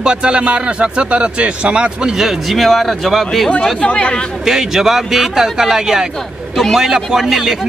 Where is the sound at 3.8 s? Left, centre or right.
Left.